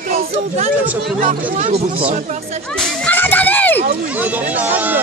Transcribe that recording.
Bouge pas.